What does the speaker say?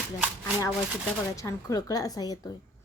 आणि आवाजसुद्धा बघा छान खळखळ असा येतोय.